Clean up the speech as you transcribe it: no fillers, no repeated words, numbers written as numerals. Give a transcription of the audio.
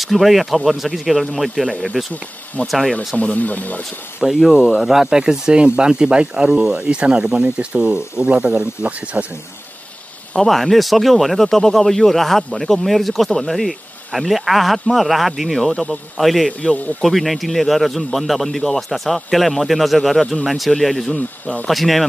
स्कुलबाटै यहाँ थप गर्न सकिन्छ के गर्नु, मैले त्यसलाई हेर्दैछु, म चाँडै यसलाई सम्बोधन गर्नेवाला छु। यो राहत प्याकेज चाहिँ बान्ती बाहेक अरू स्थानहरूमा पनि त्यस्तो उपलब्ध गराउने लक्ष्य छ छैन? अब हामीले सक्यौँ भने त तपाईँको अब यो राहत भनेको मेरो चाहिँ कस्तो भन्दाखेरि हामीले आहतमा राहत दिने हो। तपाईँको अहिले यो कोभिड-19ले गरेर जुन बन्दाबन्दीको अवस्था छ त्यसलाई मध्यनजर गरेर जुन मान्छेहरूले अहिले जुन कठिनाइमा।